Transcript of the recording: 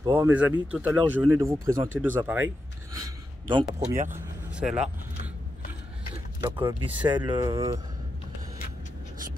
Bon mes amis, tout à l'heure je venais de vous présenter deux appareils. Donc la première, c'est là. Donc Bissell.